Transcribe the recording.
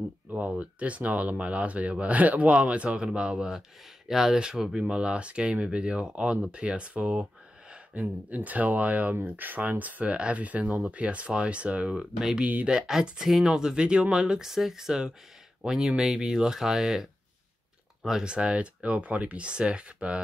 Well, this is not my last video, but what am I talking about? But yeah, this will be my last gaming video on the PS4 and until I transfer everything on the PS5. So maybe the editing of the video might look sick. So when you maybe look at it, like I said, it will probably be sick. But